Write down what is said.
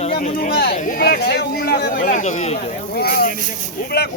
ઉબળા છે, ઉબળા. ઉબળા.